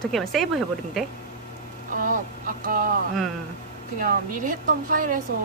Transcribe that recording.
어떻게 하면 save 해버리면 돼? 아, 아까 그냥 미리 했던 파일에서.